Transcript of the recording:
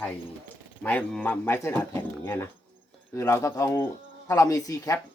ไม้เส้นอัดแผ่นอย่างเงี้ยนะ คือเราต้องถ้าเรามี C cap